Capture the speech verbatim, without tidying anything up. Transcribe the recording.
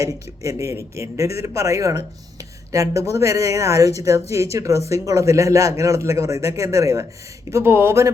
എന്നെ എനിക്ക് എന്റെ ഒരു ഇതിൽ പറയുവാണ്. രണ്ട് മൂന്ന് പേരെ ഞാൻ ഇങ്ങനെ ആലോചിച്ചിട്ട് അത് ചേച്ചി ഡ്രസ്സിങ് കൊള്ളത്തില്ല, അല്ല അങ്ങനെ കൊള്ളത്തില്ലൊക്കെ പറയും. ഇതൊക്കെ എന്താ പറയുക, ഇപ്പോൾ ബോബന്.